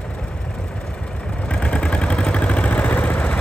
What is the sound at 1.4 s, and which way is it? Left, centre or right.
Vehicle, left.